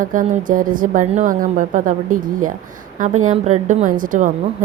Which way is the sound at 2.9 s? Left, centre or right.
Right.